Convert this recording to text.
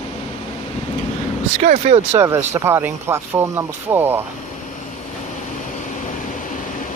Schofield service departing platform number 4.